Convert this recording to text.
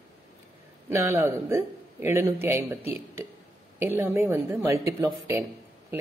நாலாவது வந்து 758. எல்லாமே வந்து மல்டிபிள் ஆஃப் 10.